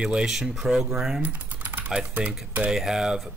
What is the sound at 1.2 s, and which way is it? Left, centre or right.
Typing, right.